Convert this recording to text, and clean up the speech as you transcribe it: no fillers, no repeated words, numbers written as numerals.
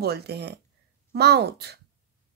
बोलते हैं। माउथ।